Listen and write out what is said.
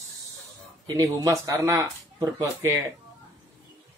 Ini humas karena berbagai.